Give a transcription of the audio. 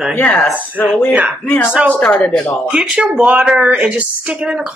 Yeah, so we started it all. Get your water and just stick it in a